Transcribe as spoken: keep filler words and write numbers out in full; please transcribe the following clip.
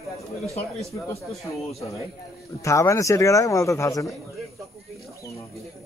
तपाईँको shutter speed कस्तो slow छ भाइ? थाहा भएन, सेट गरायो, मलाई त थाहा छैन।